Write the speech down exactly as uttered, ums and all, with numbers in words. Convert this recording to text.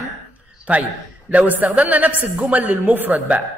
طيب، لو استخدمنا نفس الجمل للمفرد بقى.